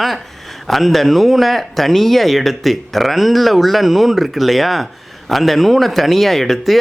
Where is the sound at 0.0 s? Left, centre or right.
Centre.